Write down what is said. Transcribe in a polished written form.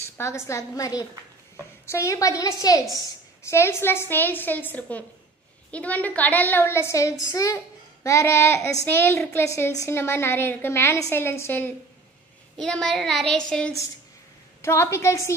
பார்க்க ஸ்லக் மாதிரி இருக்கும். ஸோ இது பார்த்தீங்கன்னா ஷெல்ஸ். ஷெல்ஸில் ஸ்னெயில் ஷெல்ஸ் இருக்கும். இது வந்து கடலில் உள்ள ஷெல்ஸு, வேறு ஸ்னெயில் இருக்கிற ஷெல்ஸ், இந்த மாதிரி நிறைய இருக்குது. மேனஸ் ஐலண்ட் ஷெல், இதை மாதிரி நிறைய ஷெல்ஸ். ட்ராபிக்கல் சீ.